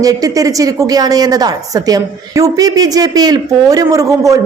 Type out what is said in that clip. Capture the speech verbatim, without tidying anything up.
ഞെട്ടിത്തെറിച്ചിരിക്കുകയാണ് എന്നതാണ് സത്യം. U P B J പിയിൽ പോരുമുറുകുമ്പോൾ.